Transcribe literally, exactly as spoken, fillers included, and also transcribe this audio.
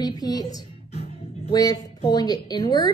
Repeat with pulling it inward.